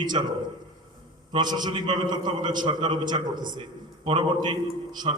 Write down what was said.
বিচারও প্রশাসনিকভাবে তত্ত্বাবধায়ক সরকারও বিচার করতেছে। পরবর্তী সরকার।